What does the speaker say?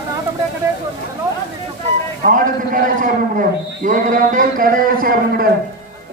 ஆட்டத்தின் கடைசி ஒரு நிமிடம். ஏ கிரவுண்டில் கடைசி ஒரு நிமிடம்.